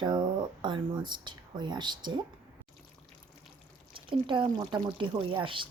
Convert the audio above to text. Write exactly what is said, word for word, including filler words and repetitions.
Almost হয়ে আসছে, চিকেনটা মোটামুটি হয়ে আসছে।